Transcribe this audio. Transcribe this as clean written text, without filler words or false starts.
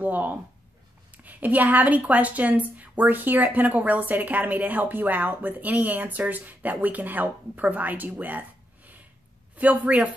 Law. If you have any questions, we're here at Pinnacle Real Estate Academy to help you out with any answers that we can help provide you with. Feel free to